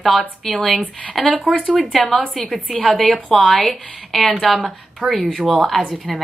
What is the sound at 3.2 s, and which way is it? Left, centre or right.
Speech, left.